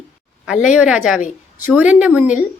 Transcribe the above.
അല്ലയോ രാജാവേ, ശൂരന്റെ മുന്നിൽ